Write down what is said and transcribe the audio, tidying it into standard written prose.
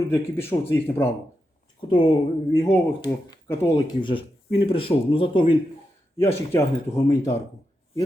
Люди, які пішов, це їхнє право. Хто Єгови, хто католиків вже ж. Він не прийшов, ну зато він ящик тягне ту гуманітарку. І